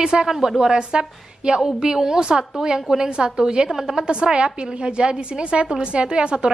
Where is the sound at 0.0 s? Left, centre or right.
Centre.